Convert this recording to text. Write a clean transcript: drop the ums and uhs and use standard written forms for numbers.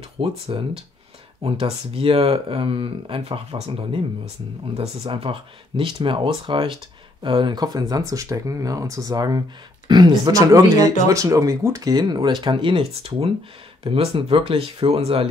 Bedroht sind und dass wir einfach was unternehmen müssen und dass es einfach nicht mehr ausreicht, den Kopf in den Sand zu stecken, ne, und zu sagen, es wird schon irgendwie gut gehen oder ich kann eh nichts tun. Wir müssen wirklich für unser